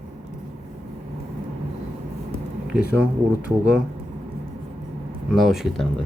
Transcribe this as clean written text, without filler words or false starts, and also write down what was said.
그래서 5루트 5가 나오시겠다는 거예요.